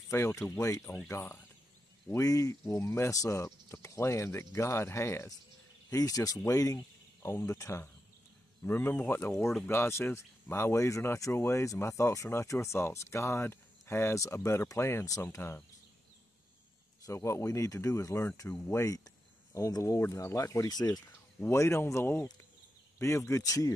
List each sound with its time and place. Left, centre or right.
0.1 s speech: left
5.9 s speech: left
8.6 s speech: left
17.0 s speech: left
20.7 s speech: left
21.4 s speech: left